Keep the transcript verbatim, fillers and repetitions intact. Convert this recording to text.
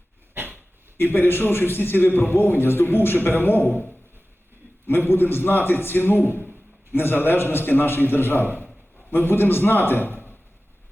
І перейшовши всі ці випробування, здобувши перемогу, ми будемо знати ціну незалежності нашої держави. Ми будемо знати,